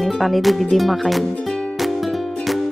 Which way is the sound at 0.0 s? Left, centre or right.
Centre.